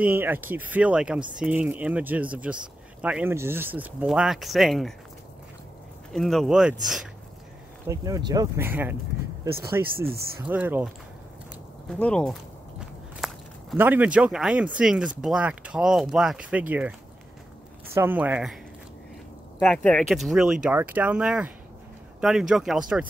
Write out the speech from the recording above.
I keep feel like I'm seeing images of just, not images, just this black thing in the woods. Like, no joke, man. This place is little, not even joking. I am seeing this black, tall, black figure somewhere back there. It gets really dark down there. Not even joking. I'll start